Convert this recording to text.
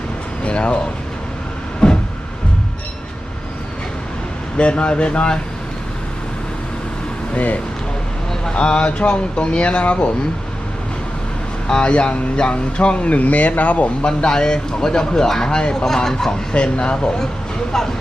นี่นะครับผม เบ็ดหน่อยเบ็ดหน่อย นี่ ช่องตรงนี้นะครับผม อย่างช่อง 1 เมตรนะครับผมบันไดเขาก็จะเผื่อมาให้ประมาณ 2 เซนนะครับผม